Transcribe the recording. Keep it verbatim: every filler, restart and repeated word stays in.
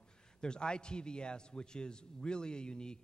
There's I T V S, which is really a unique